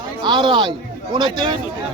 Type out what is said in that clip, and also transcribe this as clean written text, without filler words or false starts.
আড়াই, 2.75।